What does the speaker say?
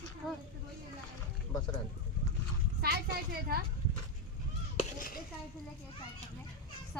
बस रहने। Side side से था, एक साइड से लेके एक साइड तक में।